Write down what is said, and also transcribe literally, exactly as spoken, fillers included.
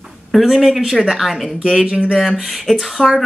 Really making sure that I'm engaging them. It's hard.